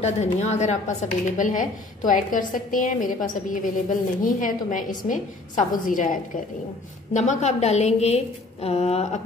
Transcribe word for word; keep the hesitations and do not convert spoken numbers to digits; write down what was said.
धनिया अगर आप पास अवेलेबल है तो ऐड कर सकते हैं, मेरे पास अभी अवेलेबल नहीं है तो मैं इसमें साबुत ज़ीरा ऐड कर रही हूँ। नमक आप डालेंगे।